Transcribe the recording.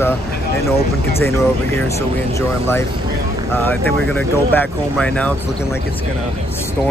Ain't no open container over here, so we enjoying life. I think we're gonna go back home right now. It's looking like it's gonna storm.